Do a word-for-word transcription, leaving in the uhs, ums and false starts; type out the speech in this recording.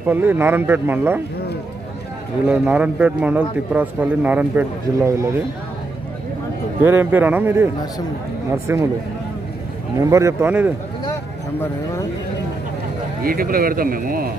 పల్లి నారాయణపేట మండల. వీళ్ళ నారాయణపేట మండల్, తిప్రాస్పల్లి, నారాయణపేట జిల్లా వీళ్ళది. పేరు ఏం పేరు అన్నా ఇది? నరసింహులు. నెంబర్ చెప్తావా ఇది? యూట్యూబ్లో పెడతాం మేము.